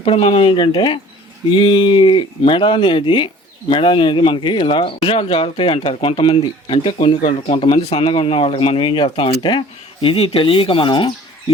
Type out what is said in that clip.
ఇప్పుడు మనం ఏంటంటే ఈ మెడ అనేది మనకి ఇలా భుజాలు జారుతాయి అంటారు కొంతమంది. అంటే కొంతమంది సన్నగా ఉన్న వాళ్ళకి మనం ఏం చేస్తామంటే ఇది తెలియక మనం.